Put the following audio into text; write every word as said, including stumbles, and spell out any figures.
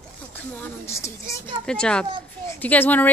Oh, come on, I'll just do this one. Good job. Do you guys want to